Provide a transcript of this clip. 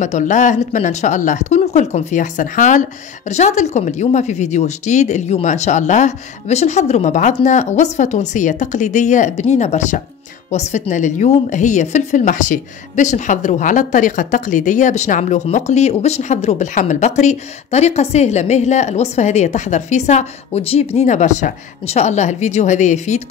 الله. نتمنى ان شاء الله تكونوا كلكم في أحسن حال. رجعت لكم اليوم في فيديو جديد. اليوم ان شاء الله باش نحضروا مع بعضنا وصفة تونسية تقليدية بنينة برشا. وصفتنا لليوم هي فلفل محشي، باش نحضروه على الطريقة التقليدية، باش نعملوه مقلي وباش نحضروه باللحم البقري. طريقة سهلة مهلة، الوصفة هذه تحضر فيسع وتجي بنينة برشا. ان شاء الله الفيديو هذا يفيدكم.